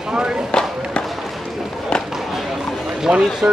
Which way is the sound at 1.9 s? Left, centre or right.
Left.